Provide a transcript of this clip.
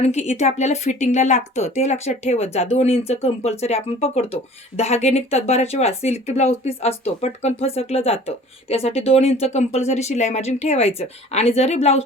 की इथे आपल्याला फिटिंगला लागतं, ते लक्षात ठेवत जा. 2 इंच कंपल्सरी आपण पकडतो. धागे निघतात बऱ्याच वेळा, silk blouse piece असतो, पटकन फसकलं जातं. त्यासाठी 2 इंच कंपल्सरी शिलाई मार्जिन ठेवायचं. आणि जरी ब्लाऊज